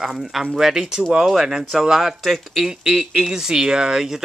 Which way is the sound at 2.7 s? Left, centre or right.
Centre.